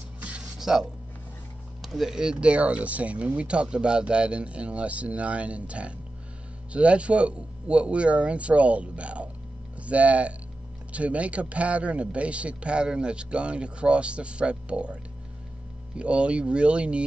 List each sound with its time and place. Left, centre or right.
0.2 s a sound: right
0.6 s speech: centre
1.9 s speech: centre
16.0 s speech: right